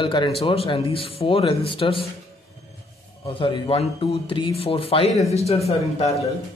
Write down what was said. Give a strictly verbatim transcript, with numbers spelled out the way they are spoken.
Current source, and these four resistors, oh sorry, one, two, three, four, five resistors are in parallel.